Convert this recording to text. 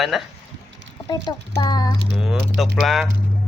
นะ ไปตกปลา อ๋อตกปลา